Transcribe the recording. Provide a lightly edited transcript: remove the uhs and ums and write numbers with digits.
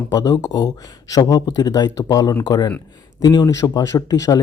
সম্পাদক ও সভাপতির দায়িত্ব পালন করেন। তিনি 1962 সালে।